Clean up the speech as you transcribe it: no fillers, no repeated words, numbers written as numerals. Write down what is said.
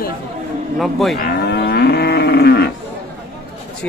90।